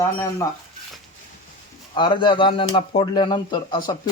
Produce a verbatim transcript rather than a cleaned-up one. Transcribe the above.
दाण्यांना अर्ध्या दाण्यांना फोडल्यानंतर असा.